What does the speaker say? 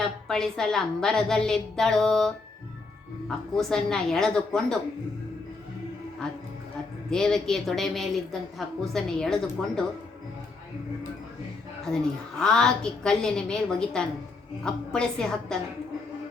ಅಪ್ಪಳಿಸಲ ಅಂಬರದಲ್ಲಿದ್ದಳು. ಆ ಕೂಸನ್ನು ಎಳೆದುಕೊಂಡು, ಆ ದೇವಕಿಯ ತೊಡೆ ಮೇಲಿದ್ದಂತಹ ಕೂಸನ್ನು ಎಳೆದುಕೊಂಡು ಅದನ್ನು ಹಾಕಿ ಕಲ್ಲಿನ ಮೇಲೆ ಒಗಿತಾನಂತೆ, ಅಪ್ಪಳಿಸಿ ಹಾಕ್ತಾನಂತೆ.